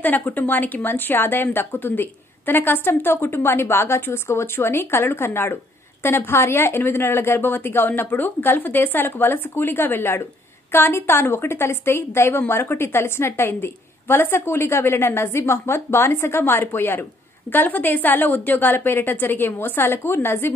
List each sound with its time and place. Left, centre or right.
0.0 s a woman's voice: left